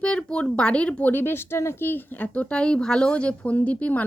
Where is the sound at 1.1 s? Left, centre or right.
Left.